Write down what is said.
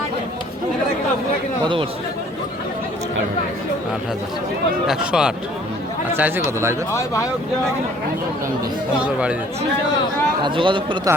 কত বলছে? 8,000। 108। আর চাইছে কত লাগবে? 15 বাড়ি দিচ্ছে। আর যোগাযোগ করে তো।